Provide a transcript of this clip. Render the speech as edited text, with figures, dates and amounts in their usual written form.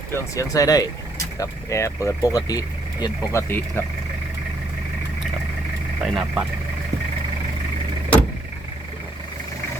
เครื่องเสียงใช้ได้ครับแอร์เปิดปกติเย็นปกติครับ ครับ ไฟหน้าปัด